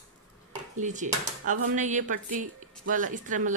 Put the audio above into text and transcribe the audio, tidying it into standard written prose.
लीजिए, अब हमने ये पट्टी वाला इस तरह।